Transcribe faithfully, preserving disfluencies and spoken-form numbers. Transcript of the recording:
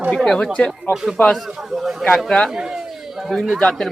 বিক্রয় হচ্ছে। অক্টোপাস, কাঁকড়া, বিভিন্ন জাতের।